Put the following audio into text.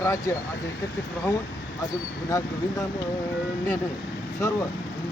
राज्य आज एकत्रित राहून आज गुन्हा गोविंदा नेणे सर्व.